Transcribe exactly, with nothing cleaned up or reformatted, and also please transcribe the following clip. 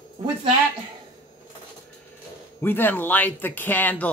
With that, we then light the candle.